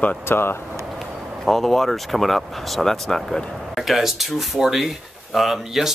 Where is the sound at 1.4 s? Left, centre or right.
Centre.